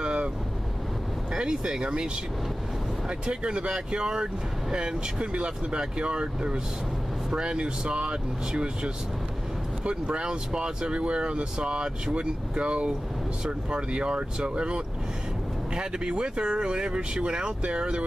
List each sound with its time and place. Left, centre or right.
0.0 s vehicle: right
1.3 s speech: right
3.1 s speech: right